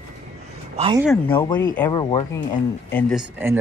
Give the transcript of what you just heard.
Why is there nobody ever working in the